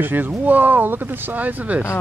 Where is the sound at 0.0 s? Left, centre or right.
Right.